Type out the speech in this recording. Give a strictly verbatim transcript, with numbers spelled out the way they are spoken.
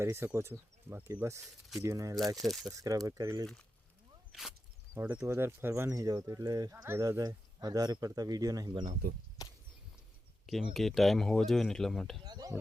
કરી શકો છો. બાકી બસ વિડીયોને like, share, subscribe કરી લેજો. હવે તો વધારે ફરવા નહીં જાવ તો એટલે વધારે વધારે પડતા વિડીયો નહીં બનાવતો, કેમ કે ટાઈમ હોવો જોઈએ ને એટલા માટે.